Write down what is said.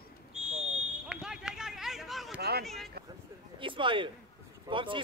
Ismail, warum ziehst